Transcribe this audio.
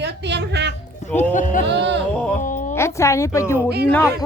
ดี๋ยวเตียงหัก โอ้ แอดชัยนี่ไปอยู่นอก